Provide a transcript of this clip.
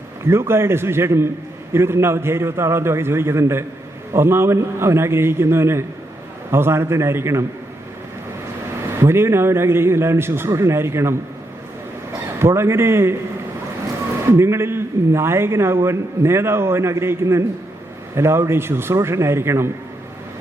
ലൂക്കായുടെ സുവിശേഷം 22-ാം അധ്യായം 26-ാമത്തെ വാക്യം ചോദിക്കുന്നുണ്ട്, ഒന്നാമൻ അവൻ ആഗ്രഹിക്കുന്നവന് അവസാനത്തിനായിരിക്കണം, വലിയവനവൻ ആഗ്രഹിക്കുന്ന എല്ലാവരും ശുശ്രൂഷനായിരിക്കണം. അപ്പോൾ അങ്ങനെ നിങ്ങളിൽ നായകനാകുവാൻ, നേതാവാൻ ആഗ്രഹിക്കുന്നവൻ എല്ലാവരുടെയും ശുശ്രൂഷനായിരിക്കണം.